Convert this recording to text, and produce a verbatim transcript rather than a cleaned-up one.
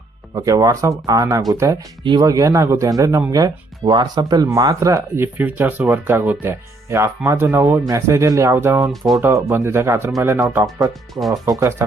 Okay, WhatsApp on ಆಗುತ್ತೆ. ಇವಾಗ ಏನಾಗುತ್ತೆ ಅಂದರೆ, ನಮಗೆ ವಾಟ್ಸಪ್ಪಲ್ಲಿ ಮಾತ್ರ ಈ ಫೀಚರ್ಸ್ ವರ್ಕ್ ಆಗುತ್ತೆ. ಅಕಸ್ಮಾತ್ ನಾವು ಮೆಸೇಜಲ್ಲಿ ಯಾವ್ದಾದ್ರು ಒಂದು ಫೋಟೋ ಬಂದಿದ್ದಾಗ ಅದ್ರ ಮೇಲೆ ನಾವು talk back focus.